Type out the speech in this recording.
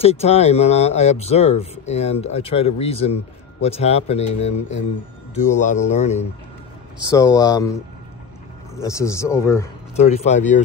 Take time and I observe and I try to reason what's happening and do a lot of learning. So this is over 35 years.